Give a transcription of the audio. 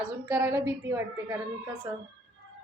अजून करायला भीती वाटते, कारण कसं.